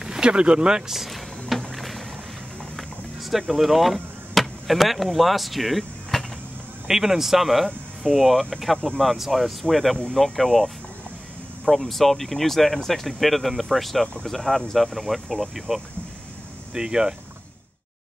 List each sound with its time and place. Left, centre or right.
0.0 s speech: right
0.9 s speech: centre
1.6 s boat: centre
2.7 s a sound: centre
6.9 s speech: centre
16.7 s speech: centre